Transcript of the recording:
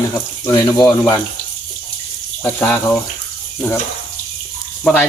นะครับบริเวณบ่ออนุบาล รักษาเขา นะครับ บ่ตาย